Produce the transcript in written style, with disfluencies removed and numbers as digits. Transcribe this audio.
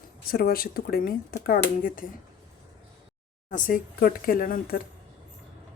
सर्व असे तुकडे मी आता काढून घेते. असे कट केल्यानंतर.